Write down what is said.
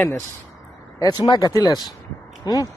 Έτσι, μάγκα, τι λες;